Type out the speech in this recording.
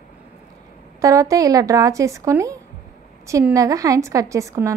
తర్వాత ఇలా డ్రా చేసుకొని చిన్నగా హ్యాండ్స్ కట్ చేసుకున్నాను.